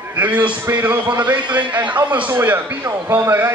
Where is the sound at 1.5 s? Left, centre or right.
Right.